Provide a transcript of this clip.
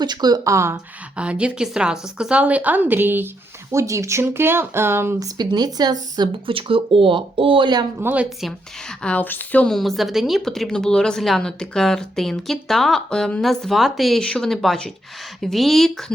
Буквочкою А. Дітки зразу сказали Андрій. У дівчинки спідниця з буквочкою О. Оля, молодці. В сьомому завданні потрібно було розглянути картинки та назвати, що вони бачать. Вікно.